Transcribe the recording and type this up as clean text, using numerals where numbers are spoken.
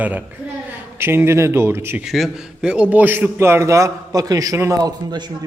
Kendine doğru çekiyor ve o boşluklarda bakın şunun altında şimdi.